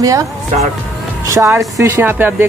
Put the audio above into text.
भैया? Shark fish यहाँ पे आप देख।